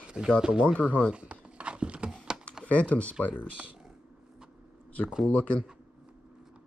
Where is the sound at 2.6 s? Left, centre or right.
Left.